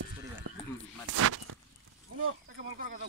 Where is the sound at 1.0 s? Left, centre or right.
Right.